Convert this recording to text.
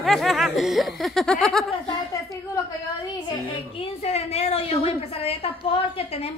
Hércules está de testigo lo que yo dije. El 15 de enero yo voy a empezar la dieta porque tenemos.